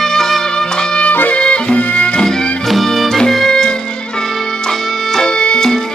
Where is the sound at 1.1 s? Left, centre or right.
Left.